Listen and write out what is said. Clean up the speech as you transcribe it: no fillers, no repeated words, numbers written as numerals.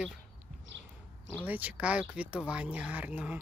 Але чекаю квітування гарного.